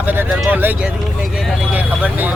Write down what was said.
બધા દરબાર લઈ ગયા, શું લઈ ગયા, લઈ ગયા ખબર નહીં.